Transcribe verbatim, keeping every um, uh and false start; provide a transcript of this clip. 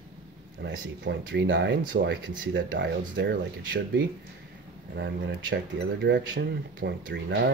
And I see point three nine, so I can see that diode's there like it should be. And I'm gonna check the other direction, point three nine.